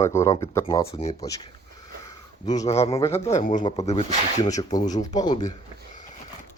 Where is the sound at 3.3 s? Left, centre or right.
Left.